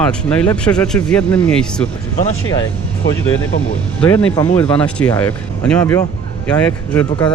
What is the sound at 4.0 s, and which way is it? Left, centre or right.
Speech, centre.